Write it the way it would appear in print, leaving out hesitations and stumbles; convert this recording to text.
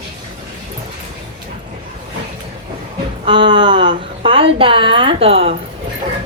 Ah, palda. Ito.